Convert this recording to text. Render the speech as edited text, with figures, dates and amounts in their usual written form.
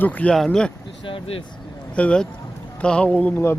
Yani. Dışarıdayız. Evet. Taha oğlumla.